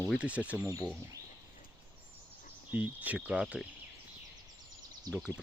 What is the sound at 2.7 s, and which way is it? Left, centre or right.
Speech, centre.